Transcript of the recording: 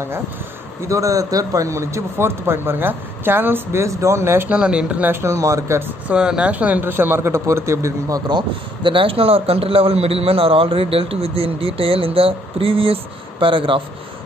இதோட third point முடிஞ்சு. இப்போ ஃபோர்த் பாயிண்ட் பாருங்கள். Channels based on national and international markets. So national international மார்க்கெட்டை பொறுத்து எப்படி இருக்குன்னு பார்க்குறோம். The national or country level middlemen are already dealt with in detail in the previous paragraph.